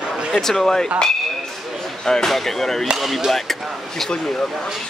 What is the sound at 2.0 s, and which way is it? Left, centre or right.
Speech, centre.